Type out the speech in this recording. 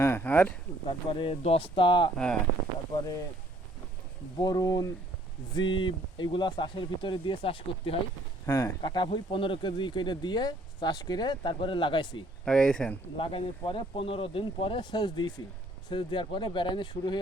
হ্যাঁ, আর তারপরে দস্তা, হ্যাঁ, তারপরে বরুণ, জীব, এগুলা চাষের ভিতরে দিয়ে চাষ করতে হয়। হ্যাঁ। কাটা ভুঁই 15 কেজি করে দিয়ে চাষ করে তারপরে লাগাইছি। লাগাইছেন। লাগানোর পরে 15 দিন পরে সেচ দিয়েছি। সেচ দেওয়ার পরে বেড়ানো শুরু হয়ে।